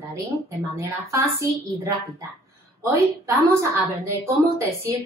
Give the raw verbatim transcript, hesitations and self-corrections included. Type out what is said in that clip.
Mandarín de manera fácil y rápida. Hoy vamos a aprender cómo decir.